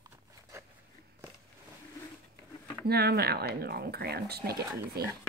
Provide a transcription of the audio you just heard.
Now I'm going to outline it all in crayon, just make it easy.